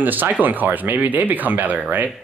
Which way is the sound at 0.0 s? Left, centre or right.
Right.